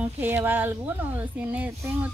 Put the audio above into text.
Que llevar alguno, si tengo.